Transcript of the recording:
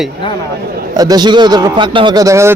আর দেশি গরু তো একটু ফাঁকনা ফাঁকা দেখা।